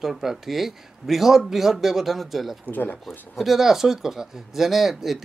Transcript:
প্ৰাৰ্থীয়েই বৃহৎ বৃহৎ ব্যৱধানত জয়লাভ কৰিছে। সেইটো এটা আচৰিত কথা। যেনে।